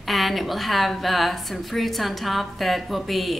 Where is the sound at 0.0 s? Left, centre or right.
Centre.